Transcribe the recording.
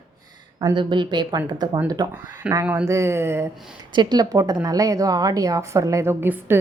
வந்து bill pay பண்ணுறதுக்கு வந்துட்டோம். நாங்கள் வந்து சிட்டில் போட்டதுனால ஏதோ ஆடி ஆஃபரில் ஏதோ கிஃப்ட்டு.